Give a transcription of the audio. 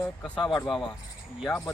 कसा वाढवावा याबद्दल.